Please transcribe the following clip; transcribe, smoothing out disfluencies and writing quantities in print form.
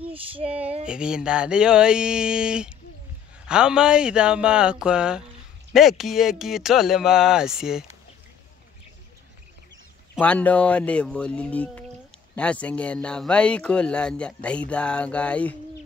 Ĩvinda nĩyo ĩĩ, amaitha makwa mekie kĩtole masye. Mwana nĩ mũlilika, naseng'e na maikũlany'a, nthaithaa Ngai.